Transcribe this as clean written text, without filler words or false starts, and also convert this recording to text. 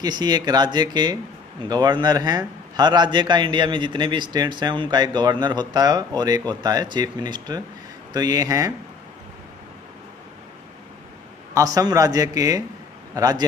किसी एक राज्य के गवर्नर हैं। हर राज्य का, इंडिया में जितने भी स्टेट्स हैं उनका एक गवर्नर होता है और एक होता है चीफ मिनिस्टर। तो ये हैं असम राज्य के राज्य।